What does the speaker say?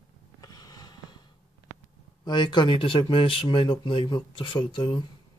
Maar je kan hier dus ook mensen mee opnemen op de foto.